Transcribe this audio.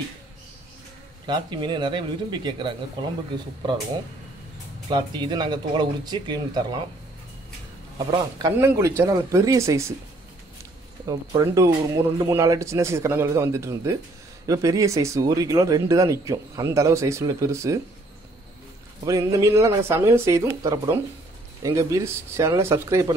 கிளாத்தி மீன் நிறைய விரும்பி கேட்குறாங்க, குழம்புக்கு சூப்பராக இருக்கும் கிளாத்தி. இது நாங்கள் தோலை உரித்து க்ளீன் பண்ணி தரலாம். அப்புறம் கண்ணங்குளிச்சா நல்ல பெரிய சைஸு, 2 3 4 சின்ன சைஸ் கண்ணங்குழி தான் வந்துட்டு இருந்து இப்போ பெரிய சைஸு 1 கிலோ 2 தான் நிற்கும், அந்த அளவு சைஸ் உள்ள பெருசு. அப்புறம் இந்த மீனெல்லாம் நாங்கள் சமையல் செய்தும் தரப்படும். எங்கள் பீரிஸ் சேனலை சப்ஸ்கிரைப் பண்ண.